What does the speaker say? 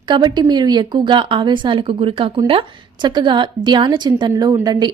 కాబట్టి మీరు ఎక్కువగా ఆవేశాలకు గురి కాకుండా చక్కగా ధ్యాన చింతనలో ఉండండి.